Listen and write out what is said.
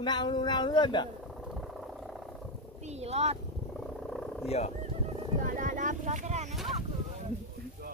Nak ngono ndak? Pilot. Iya. Lah pilot rene kok.